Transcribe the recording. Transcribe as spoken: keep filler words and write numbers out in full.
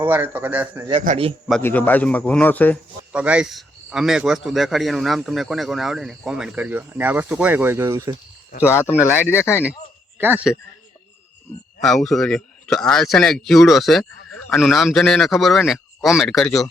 સવારે તો કદાચ ને દેખાડી, બાકી જો બાજુમાં ગુનો છે. તો ગાઈસ, અમે એક વસ્તુ દેખાડી, એનું નામ તમને કોને કોને આવડે ને કોમેન્ટ કરજો. અને આ વસ્તુ કોઈ કોઈ જોયું છે? જો આ તમને લાઇટ દેખાય ને, ક્યાં છે? હા, હું શું કરજો. તો આ છે ને એક જીવડો છે, આનું નામ જેને એને ખબર હોય ને કોમેન્ટ કરજો.